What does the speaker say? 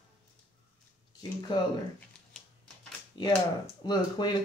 Cute color. Yeah, look, Queen of